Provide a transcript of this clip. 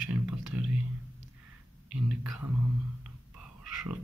Change battery in the Canon PowerShot.